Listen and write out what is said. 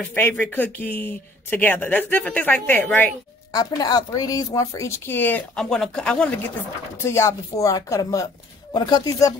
Favorite cookie together. That's different things like that, right? I printed out 3 of these, one for each kid. I wanted to get this to y'all before I cut them up. I'm gonna cut these up.